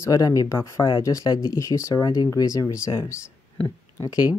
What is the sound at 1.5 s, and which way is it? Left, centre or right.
Speech, left.